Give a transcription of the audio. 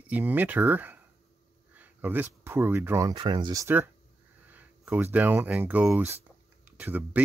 Emitter of this poorly drawn transistor goes down and goes to the